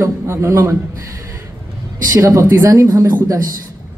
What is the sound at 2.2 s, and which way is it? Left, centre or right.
Speech, right.